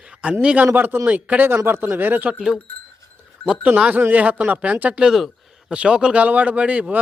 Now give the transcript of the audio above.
అన్నీ కనబడుతున్నాయి, ఇక్కడే కనబడుతున్నాయి, వేరే చోట్ల లేవు. మొత్తం నాశనం చేసేస్తున్నారు, పెంచట్లేదు. షోకులకు అలవాటు పడి.